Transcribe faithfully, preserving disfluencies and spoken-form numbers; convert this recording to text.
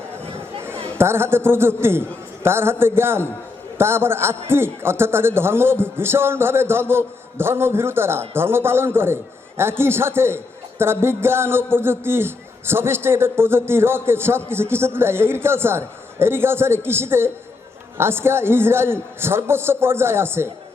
তার হাতে প্রযুক্তি, তার হাতে জ্ঞান, তা আবার আত্মিক, অর্থাৎ তাদের ধর্ম ভীষণভাবে ধর্ম ধর্মভীরু, তারা ধর্ম পালন করে। একই সাথে তারা বিজ্ঞান ও প্রযুক্তি, সফিস্টিকেটেড প্রযুক্তি, রকেট, সব কিছু কিছু দেয়। এগ্রিকালচার, এগ্রিকালচারে কৃষিতে আজকে ইসরায়েল সর্বোচ্চ পর্যায়ে আছে।